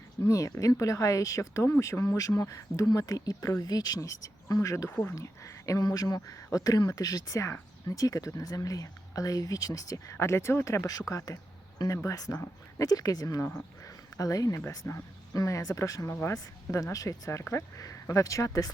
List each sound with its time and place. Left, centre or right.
0.3 s speech: left
4.9 s speech: left
5.1 s speech: left
5.8 s speech: left
12.0 s speech: left
14.8 s speech: left
15.3 s speech: left